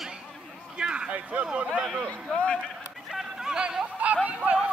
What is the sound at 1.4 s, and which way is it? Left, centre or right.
Speech, centre.